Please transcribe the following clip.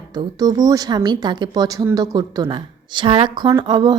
তবুও স্বামী তাকে পছন্দ করত না। সারাক্ষণ।